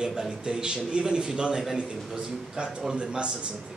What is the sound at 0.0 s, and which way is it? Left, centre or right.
A man's voice, centre.